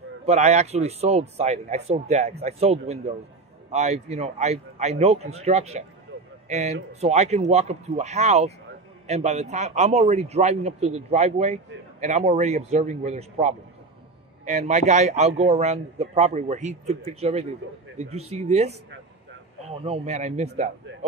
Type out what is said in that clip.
But I actually sold siding. I sold decks. I sold windows. I know construction. And so I can walk up to a house, and by the time I'm already driving up to the driveway, and I'm already observing where there's problems. And my guy, I'll go around the property where he took pictures of everything. Did you see this? Oh, no, man, I missed that.